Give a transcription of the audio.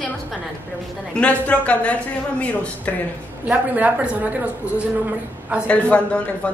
Se llama su canal? Preguntan aquí. Nuestro canal se llama Mirostrera. La primera persona que nos puso ese nombre. Así el fandom.